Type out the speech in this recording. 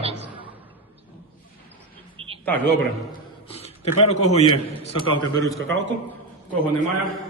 Так, добре. Тепер у кого є скакалка, беруть скакалку, у кого немає,